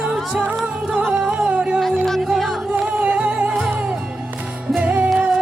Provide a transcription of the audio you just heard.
결정도 어려운 건데 내.